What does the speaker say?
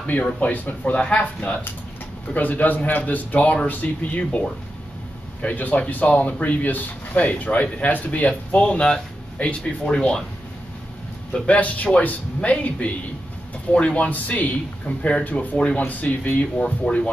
Be a replacement for the half nut because it doesn't have this daughter CPU board. Okay, just like you saw on the previous page, right? It has to be a full nut HP41. The best choice may be a 41C compared to a 41CV or